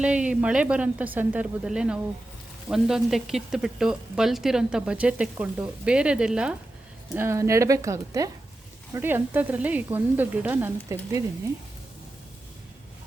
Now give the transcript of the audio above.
ಈ ಮಳೆ ಬರೋಂಥ ಸಂದರ್ಭದಲ್ಲೇ ನಾವು ಒಂದೊಂದೇ ಕಿತ್ತುಬಿಟ್ಟು ಬಲ್ತಿರೋಂಥ ಬಜೆ ತೆಕ್ಕೊಂಡು ಬೇರೆದೆಲ್ಲ ನೆಡಬೇಕಾಗುತ್ತೆ ನೋಡಿ. ಅಂಥದ್ರಲ್ಲೇ ಈಗ ಒಂದು ಗಿಡ ನಾನು ತೆಗೆದಿದ್ದೀನಿ.